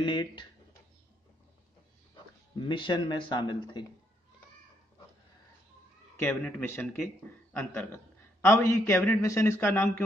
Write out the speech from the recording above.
Cabinet mission में शामिल थे, कैबिनेट मिशन के अंतर्गत। अब ये कैबिनेट मिशन, इसका नाम क्यों